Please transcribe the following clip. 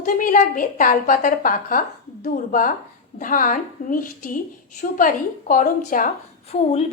প্রথমেই লাগবে তালপাতার পাখা, দূর্বা, ধান, মিষ্টি, সুপারি, করমচা, ফুল।